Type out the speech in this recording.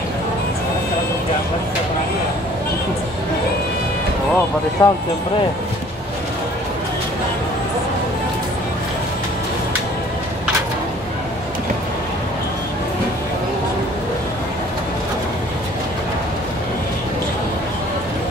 Oo, pati sound, siyempre.